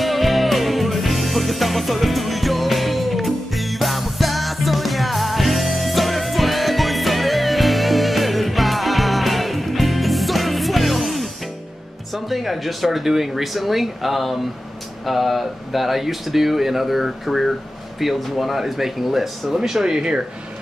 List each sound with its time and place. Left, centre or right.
0.0 s music: centre
12.1 s speech: centre